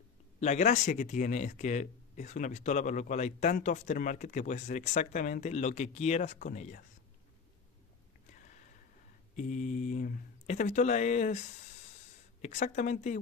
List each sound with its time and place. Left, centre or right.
0.4 s speech: left
9.4 s a woman's voice: left